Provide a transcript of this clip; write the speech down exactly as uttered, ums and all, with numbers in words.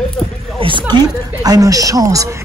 Es gibt eine Chance.